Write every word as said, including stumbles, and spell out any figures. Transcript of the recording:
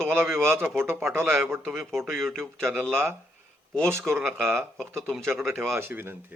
तुम्हाला विवाहाचा फोटो पाठवला आहे, पण तुम्ही फोटो यूट्यूब चॅनलला पोस्ट करू नका, फक्त तुमच्याकडे ठेवा अशी विनंती आहे.